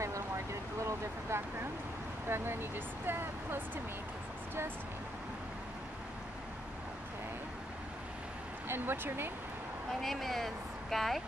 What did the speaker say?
A little more, get a little different background. But I'm going to need you to step close to me because it's just me. Okay. And what's your name? My name is Guy.